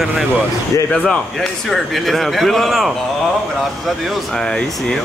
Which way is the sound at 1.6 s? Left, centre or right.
Centre.